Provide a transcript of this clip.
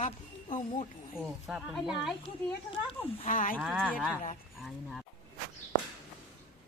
બહુ મોટું હોય. ઓ કાપડ. એટલે આખુંથી હેઠું રાખો ને. હા, આખુંથી હેઠું રાખ. હા, એને.